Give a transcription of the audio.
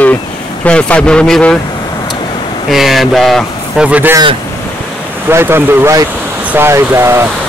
25 millimeter, and over there, right on the right side,